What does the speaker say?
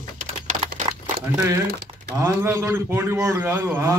అంటే ఆంధ్రతోటి పోటీ పోడు కాదు.